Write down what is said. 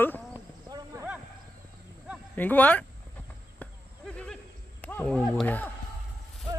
ৰিংকু মাৰ। অ' বঢ়িয়া।